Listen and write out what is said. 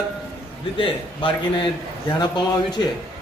રીતે બાળકીને ધ્યાન આપવામાં આવ્યું છે.